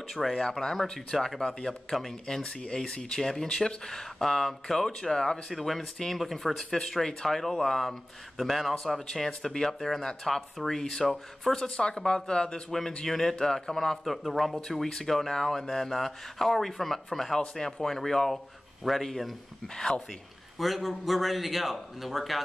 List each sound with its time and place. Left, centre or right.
0.4 s speech: centre
5.5 s a man's voice: centre
8.7 s speech: centre
11.5 s a man's voice: centre
19.7 s speech: centre
20.5 s a man's voice: centre